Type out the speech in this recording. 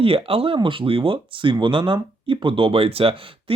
Але, можливо, цим вона нам і подобається.